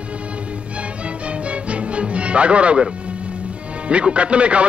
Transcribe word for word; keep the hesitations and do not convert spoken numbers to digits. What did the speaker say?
రాఘవరావు గారు, మీకు కట్నమే కావాలి.